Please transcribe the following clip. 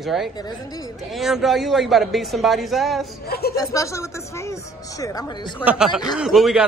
Right? It is indeed. Damn, dog, you like you about to beat somebody's ass. Especially with this face. Shit, I'm ready to square up right now. What we got?